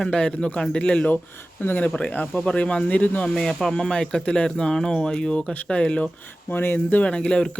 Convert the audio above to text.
ഉണ്ടായിരുന്നു, കണ്ടില്ലല്ലോ എന്നിങ്ങനെ പറയും. അപ്പോൾ പറയും വന്നിരുന്നു അമ്മേ, അപ്പോൾ അമ്മ മയക്കത്തിലായിരുന്നു. ആണോ, അയ്യോ കഷ്ടമായല്ലോ മോനെ, എന്ത് വേണമെങ്കിലും അവർക്ക്.